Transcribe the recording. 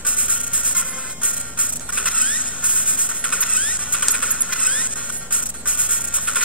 (no speech)